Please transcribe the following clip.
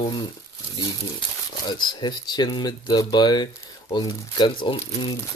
Liegen als Heftchen mit dabei und ganz unten.